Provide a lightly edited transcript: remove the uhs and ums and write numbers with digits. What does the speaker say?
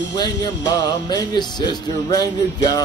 and your mom and your sister and your job.